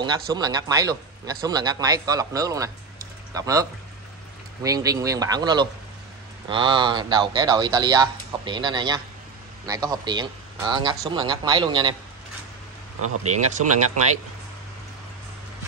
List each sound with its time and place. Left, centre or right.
0.0 s speech: centre
4.6 s speech: centre
13.2 s speech: right